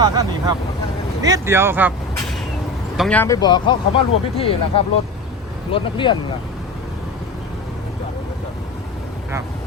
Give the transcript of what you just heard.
ท่านนี้ครับ นิดเดียวครับ ต้องยามไปบอกเขาเขามารวมพิธีนะครับรถนักเรียนครับ ครับ